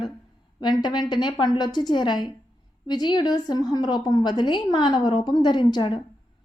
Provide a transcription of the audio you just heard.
వెంట వెంటనే పండ్లొచ్చి చేరాయి. విజయుడు సింహం రూపం వదిలి మానవ రూపం ధరించాడు.